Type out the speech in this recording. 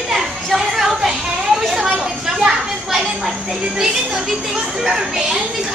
Jump rope ahead and like the jump rope and then like they did the flippy things with the rubber bands.